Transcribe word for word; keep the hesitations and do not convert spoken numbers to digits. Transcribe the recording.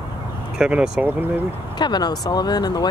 Kevin O'Sullivan, maybe? Kevin O'Sullivan in the white.